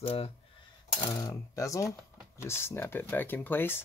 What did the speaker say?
The bezel, just snap it back in place.